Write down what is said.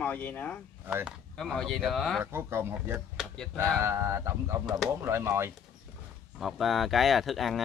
Mồi gì nữa? Rồi. Có mồi gì nữa? Rồi cuối cùng hột vịt. Hột vịt là tổng cộng là 4 loại mồi. Một cái thức ăn.